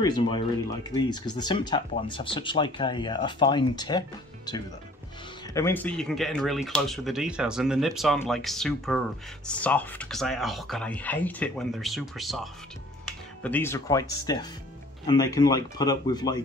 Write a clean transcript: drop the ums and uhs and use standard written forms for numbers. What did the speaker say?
Reason why I really like these, because the Simptap ones have such like a fine tip to them. It means that you can get in really close with the details, and the nibs aren't like super soft, because oh god, I hate it when they're super soft. But these are quite stiff, and they can like put up with like